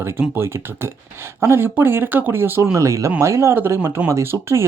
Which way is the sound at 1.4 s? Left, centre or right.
Right.